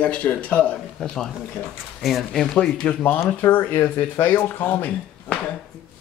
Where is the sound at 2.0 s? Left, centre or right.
Centre.